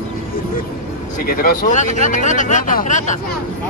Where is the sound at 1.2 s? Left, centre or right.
Left.